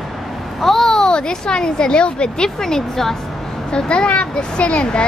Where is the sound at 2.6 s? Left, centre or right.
Centre.